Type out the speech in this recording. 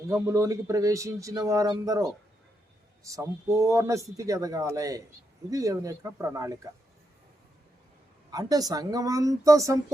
సంఘములోనికి ప్రవేశించిన వారందరూ సంపూర్ణ స్థితికి ఎదగాలి. ఇది దేవుని యొక్క ప్రణాళిక. అంటే సంఘమంతా.